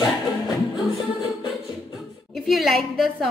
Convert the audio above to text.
If you like the song,